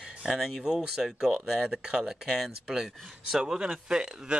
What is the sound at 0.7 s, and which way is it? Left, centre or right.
Speech, centre.